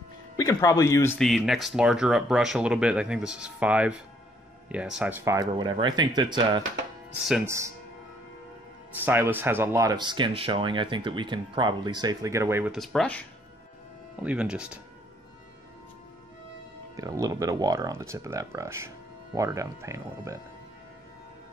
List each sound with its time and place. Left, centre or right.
0.4 s speech: centre
7.2 s speech: centre
9.0 s speech: centre
14.2 s speech: centre
16.9 s speech: centre